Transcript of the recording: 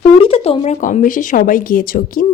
পুরীতে তোমরা কম বেশি সবাই গিয়েছো, কিন্তু।